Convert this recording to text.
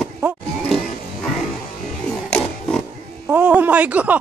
Oh. Oh my God.